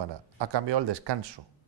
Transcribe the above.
Ha cambiado el descanso.